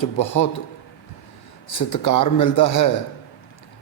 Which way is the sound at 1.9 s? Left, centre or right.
Left.